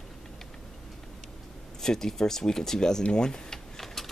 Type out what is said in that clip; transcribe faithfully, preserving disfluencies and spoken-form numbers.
fifty-first week of two thousand one.